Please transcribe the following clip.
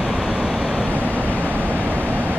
(no speech)